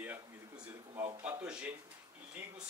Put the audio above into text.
A comida cozida como algo patogênico e liga o